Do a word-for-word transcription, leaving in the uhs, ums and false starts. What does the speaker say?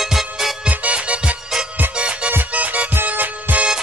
(no speech)